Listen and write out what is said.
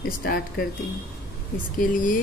Start करते हैं। इसके लिए।